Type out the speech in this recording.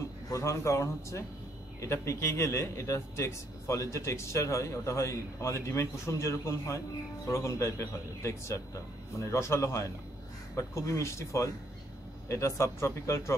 প্রধান কারণ হচ্ছে এটা পেকে গেলে এটা ফলের যে টেক্সচার হয় ওটা হয় আমাদের ডিমের কুসুম যেরকম হয় ওরকম টাইপের হয় টেক্সচারটা, মানে রসালো হয় না, বাট খুবই মিষ্টি ফল। এটা সাবট্রপিক্যাল।